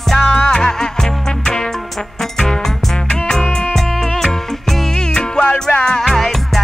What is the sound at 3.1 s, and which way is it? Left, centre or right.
Music, left.